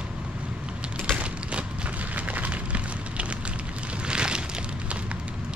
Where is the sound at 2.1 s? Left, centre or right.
Right.